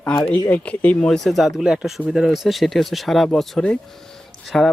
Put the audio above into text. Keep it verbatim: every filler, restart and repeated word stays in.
আর এই এই মরিচের জাতগুলো একটা সুবিধা রয়েছে, সেটি হচ্ছে সারা বছরে সারা।